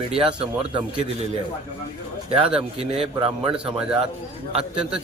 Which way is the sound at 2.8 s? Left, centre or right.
Right.